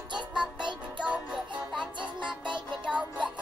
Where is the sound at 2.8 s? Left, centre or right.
Centre.